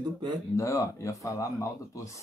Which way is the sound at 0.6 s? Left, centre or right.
Left.